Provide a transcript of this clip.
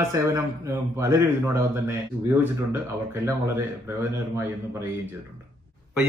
സേവനം പലരും ഇതിനോടകം തന്നെ ഉപയോഗിച്ചിട്ടുണ്ട്. അവർക്കെല്ലാം വളരെ പ്രയോജനകരമായി എന്ന് പറയുകയും ചെയ്തിട്ടുണ്ട്.